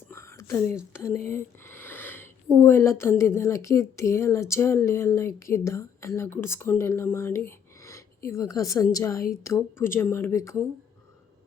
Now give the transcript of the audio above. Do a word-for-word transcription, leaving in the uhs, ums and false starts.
ಮಾಡ್ತಾನೆ ಇರ್ತಾನೆ. ಹೂವೆಲ್ಲ ತಂದಿದ್ನೆಲ್ಲ ಕಿತ್ತು ಎಲ್ಲ ಚೆಲ್ಲಿ ಎಲ್ಲ ಇಕ್ಕಿದ್ದ, ಎಲ್ಲ ಗುಡಿಸ್ಕೊಂಡೆಲ್ಲ ಮಾಡಿ ಇವಾಗ ಸಂಜೆ ಆಯಿತು, ಪೂಜೆ ಮಾಡಬೇಕು.